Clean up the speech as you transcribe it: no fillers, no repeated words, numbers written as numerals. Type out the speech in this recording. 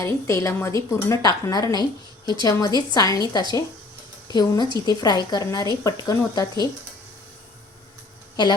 तेलामध्ये पूर्ण टाकणार नाही, ह्याच्यामध्येच चाळणीत असे ठेवूनच इथे फ्राय करणार आहे. पटकन होतात हे. ह्याला.